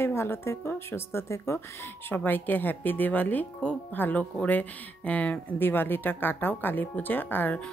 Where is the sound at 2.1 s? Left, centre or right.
Left.